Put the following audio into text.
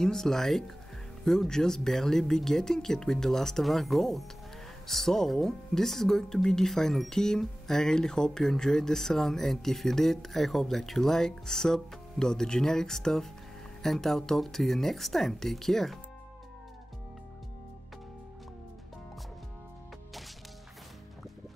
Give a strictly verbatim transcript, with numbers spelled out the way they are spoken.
Seems like we'll just barely be getting it with the last of our gold. So this is going to be the final team. I really hope you enjoyed this run, and if you did, I hope that you like, sub, do all the generic stuff, and I'll talk to you next time. Take care.